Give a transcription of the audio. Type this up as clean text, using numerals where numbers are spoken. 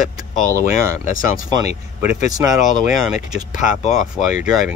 All the way on. That sounds funny, but if it's not all the way on, it could just pop off while you're driving.